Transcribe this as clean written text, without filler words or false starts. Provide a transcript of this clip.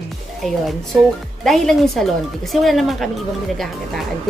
Ayun. So, dahil lang yun sa laundry. Kasi wala naman kami ibang pinagkakakitaan.